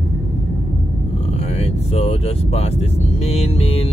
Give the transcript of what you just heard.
Alright, so just past this main